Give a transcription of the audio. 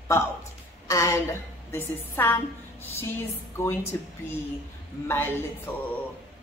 About. And this is Sam. She's going to be my little